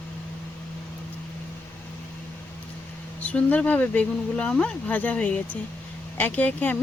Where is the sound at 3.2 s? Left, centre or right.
Centre.